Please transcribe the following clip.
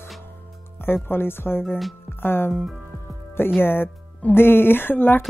Oh Polly's clothing. But yeah, the lack